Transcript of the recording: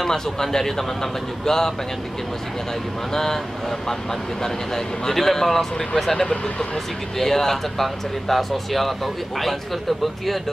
Masukan dari teman-teman juga, pengen bikin musiknya kayak gimana, part-part gitarnya kayak gimana. Jadi memang langsung requestannya berbentuk musik gitu ya, bukan tentang cerita sosial atau "Ih, aing keur teu beuki.